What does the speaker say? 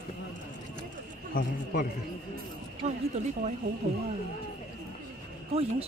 行，過嚟。哇！呢度呢個位好好啊，嗰個影。